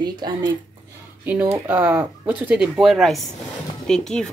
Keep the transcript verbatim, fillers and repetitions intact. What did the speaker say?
And uh, you know, uh, what to say, the boil rice, they give.